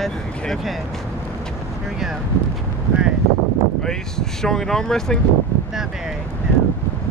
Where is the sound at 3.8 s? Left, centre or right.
Centre.